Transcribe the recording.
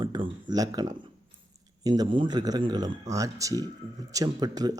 மற்றும் லக்கணம் இந்த மூன்று கிரகங்களும் ஆட்சி உச்சம் பெற்று.